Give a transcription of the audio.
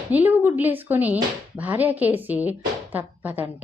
నిలువు గుడ్లేసుకుని భార్యకేసి తప్పదంటూ.